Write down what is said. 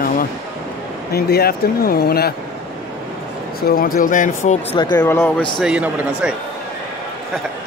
In the afternoon. So until then, folks, like I will always say, you know what I'm gonna say.